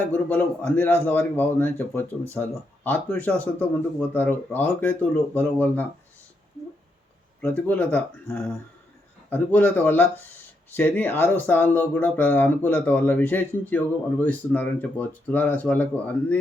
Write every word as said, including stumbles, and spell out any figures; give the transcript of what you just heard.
గురుబలం అన్ని రాశుల వారికి బాగుందని చెప్పవచ్చు. మిసాలు ఆత్మవిశ్వాసంతో ముందుకు పోతారు. రాహుకేతువులు బలం వలన ప్రతికూలత అనుకూలత వల్ల శని ఆరో స్థానంలో కూడా అనుకూలత వల్ల విశేషించి యోగం అనుభవిస్తున్నారని చెప్పవచ్చు. తులారాశి వాళ్ళకు అన్ని.